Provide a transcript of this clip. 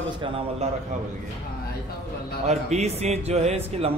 उसका नाम अल्लाह रखा बोल के। और 20 इंच जो है इसकी लंबाई।